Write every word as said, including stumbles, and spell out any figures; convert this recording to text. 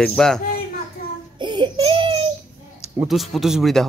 দেখবা উতুস পুতুস বুড়ি দেখো।